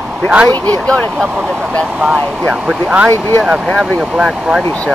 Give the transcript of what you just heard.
We did go to a couple different Best Buys. Yeah, but the idea of having a Black Friday sale.